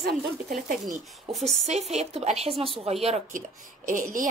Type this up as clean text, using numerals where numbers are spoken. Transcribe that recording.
دول ب3 جنيه، وفي الصيف هي بتبقى الحزمة صغيرة كده. ليه؟